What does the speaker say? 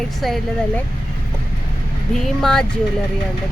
Right സൈഡിൽ തന്നെ Bhima jewellery ഉണ്ട്.